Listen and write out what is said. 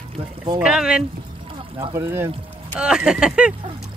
Lift the bowl up. Coming. Now put it in.